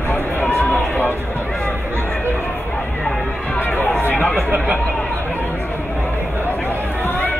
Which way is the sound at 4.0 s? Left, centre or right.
Left.